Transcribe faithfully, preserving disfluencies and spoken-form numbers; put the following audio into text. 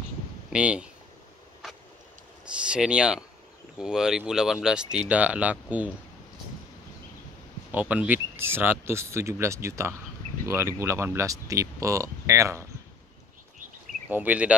Nih, Xenia dua ribu delapan belas tidak laku. Open bid seratus tujuh belas juta, dua ribu delapan belas tipe R. Mobil tidak.